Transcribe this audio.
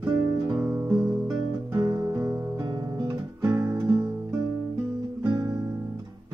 (no speech)